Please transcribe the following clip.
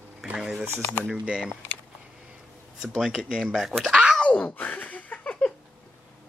Apparently this is the new game. It's a blanket game backwards. Ow!